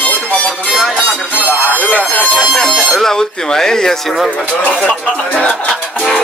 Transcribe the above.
La última oportunidad, ya la tercera. Es la última, ¿eh? Ya si no.